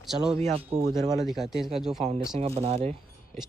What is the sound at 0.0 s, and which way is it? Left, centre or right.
Speech, centre.